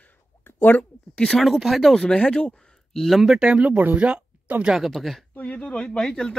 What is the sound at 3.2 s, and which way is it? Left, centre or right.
Speech, centre.